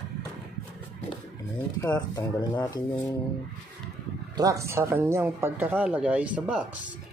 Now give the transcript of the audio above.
Ano yung truck? Tanggalin natin yung truck sa kanyang pagkakalagay sa box.